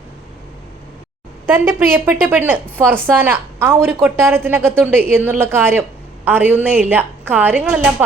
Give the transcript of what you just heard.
തന്റെ പ്രിയപ്പെട്ട പെണ്ണ് ഫർസാന ആ ഒരു കൊട്ടാരത്തിനകത്തുണ്ട് എന്നുള്ള കാര്യം അറിയുന്നേയില്ല. കാര്യങ്ങളെല്ലാം.